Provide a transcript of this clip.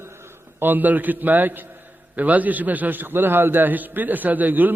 Onları ürkütmek ve vazgeçirmeye çalıştıkları halde hiçbir eserde görülmeyen.